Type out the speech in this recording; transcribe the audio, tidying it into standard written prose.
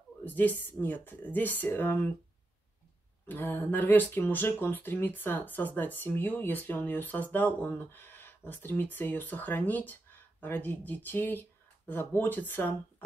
Здесь нет. Здесь норвежский мужик, он стремится создать семью. Если он ее создал, он стремится ее сохранить, родить детей, заботиться.